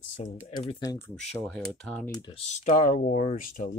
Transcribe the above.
Some of everything from Shohei Ohtani to Star Wars to